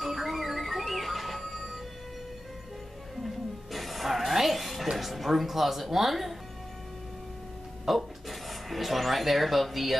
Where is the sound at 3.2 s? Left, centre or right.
Centre.